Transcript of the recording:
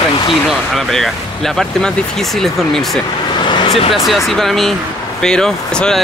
Tranquilo a la pega. La parte más difícil es dormirse. Siempre ha sido así para mí, pero es hora de